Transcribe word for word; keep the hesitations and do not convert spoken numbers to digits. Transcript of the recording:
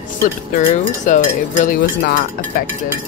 slip through, so it really was not effective.